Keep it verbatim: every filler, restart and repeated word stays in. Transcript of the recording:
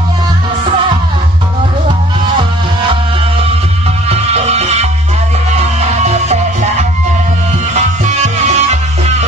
(no speech)